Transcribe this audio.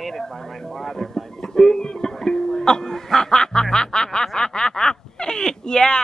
By my father by mistake. Yeah.